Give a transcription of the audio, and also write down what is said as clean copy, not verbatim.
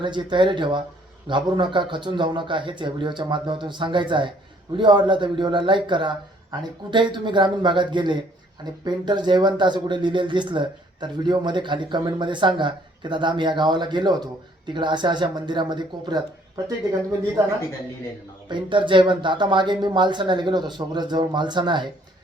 करण्याची तयारी ठेवा, घाबरू नका, खचून जाऊ नका, हेच या व्हिडिओच्या माध्यमातून सांगायचं आहे. व्हिडिओ आवडला तर व्हिडिओला लाईक करा आणि कुठेही तुम्ही ग्रामीण भागात गेले आणि पेंटर जयवंत असं कुठे लिहिलेलं दिसलं तर व्हिडिओमध्ये खाली कमेंटमध्ये सांगा की दादा, आम्ही या गावाला गेलो होतो, तिकडे अशा अशा मंदिरामध्ये कोपऱ्यात प्रत्येक ठिकाणी तुम्ही लिहिता ना ठिकाणी लिहिलेलं नाव. पेंटर जयवंत. आता मागे मी मालसनाला गेलो होतो, सोग्रसजवळ मालसना आहे.